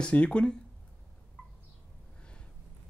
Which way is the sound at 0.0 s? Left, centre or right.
Left.